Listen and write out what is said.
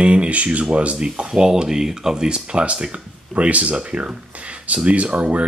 Main issues was the quality of these plastic braces up here. So these are where